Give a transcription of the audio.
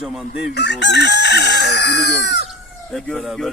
Kocaman dev gibi odayı ısıtıyor. Bunu gördük. Hep beraber.